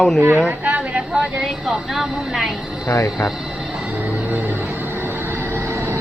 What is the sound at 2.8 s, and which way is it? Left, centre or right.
Speech, left.